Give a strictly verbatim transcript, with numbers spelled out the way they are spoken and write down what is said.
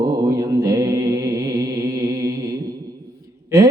અંધેર.